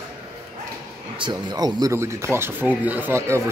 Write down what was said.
I'm telling you, I would literally get claustrophobia if I ever